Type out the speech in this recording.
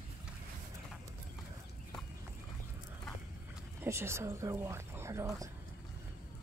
It's just a girl walking her dog.